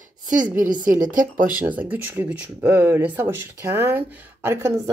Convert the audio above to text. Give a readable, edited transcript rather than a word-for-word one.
Siz birisiyle tek başınıza güçlü güçlü böyle savaşırken arkanızda